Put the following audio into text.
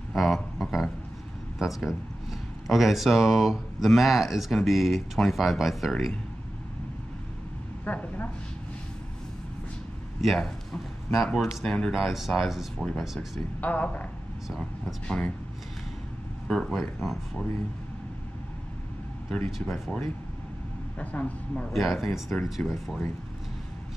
Oh, okay. That's good. Okay, so the mat is going to be 25 by 30. Is that big enough? Yeah. Okay. Mat board standardized size is 40 by 60. Oh, okay. So that's plenty. Or wait, oh, 40, 32 by 40? That sounds more right. Yeah, I think it's 32 by 40.